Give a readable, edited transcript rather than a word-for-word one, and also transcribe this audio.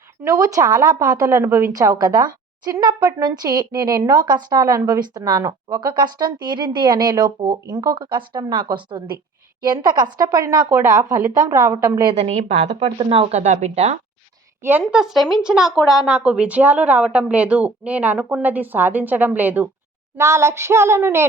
నువ్వు చాలా బాధలు అనుభవించావు కదా. చిన్నప్పటి నుంచి నేను ఎన్నో కష్టాలు అనుభవిస్తున్నాను. ఒక కష్టం తీరింది అనేలోపు ఇంకొక కష్టం నాకు వస్తుంది. ఎంత కష్టపడినా కూడా ఫలితం రావటం లేదని బాధపడుతున్నావు కదా బిడ్డ. ఎంత శ్రమించినా కూడా నాకు విజయాలు రావటం లేదు. నేను అనుకున్నది సాధించడం లేదు. నా లక్ష్యాలను నేను